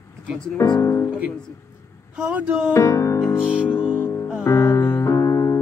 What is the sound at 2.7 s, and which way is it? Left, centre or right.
Music, left.